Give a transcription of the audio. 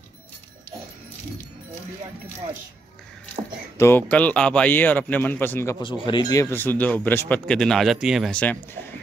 तो कल आप आइए और अपने मनपसंद का पशु खरीदिए। पशु जो बृहस्पति के दिन आ जाती हैं भैंसें।